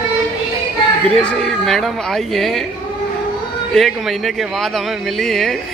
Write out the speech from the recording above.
Gracy madam आई हैं, एक महीने के बाद हमें मिली है।